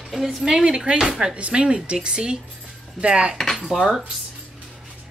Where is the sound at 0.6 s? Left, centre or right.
Right.